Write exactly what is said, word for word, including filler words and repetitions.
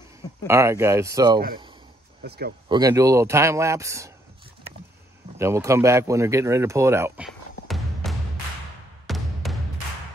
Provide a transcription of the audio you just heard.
All right, guys, so Got it. Let's go. We're gonna do a little time lapse. Then we'll come back when they're getting ready to pull it out.